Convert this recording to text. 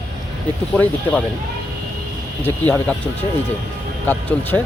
একটু পরেই দেখতে পাবেন যে কীভাবে কাজ চলছে। এই যে কাজ চলছে।